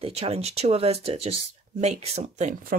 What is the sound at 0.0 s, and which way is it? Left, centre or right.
Speech, right.